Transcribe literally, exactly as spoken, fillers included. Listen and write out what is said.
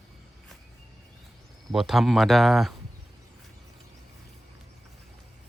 บ่ธรรมดา